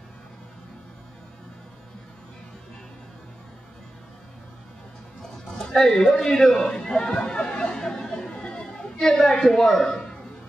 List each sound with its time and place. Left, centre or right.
5.2 s speech: centre
7.8 s chatter: centre
9.2 s speech: centre